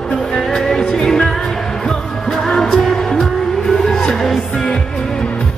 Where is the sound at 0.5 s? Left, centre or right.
Centre.